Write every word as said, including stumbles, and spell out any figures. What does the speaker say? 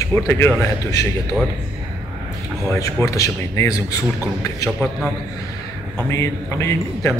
A sport egy olyan lehetőséget ad, ha egy sporteseményt nézünk, szurkolunk egy csapatnak, ami, ami minden.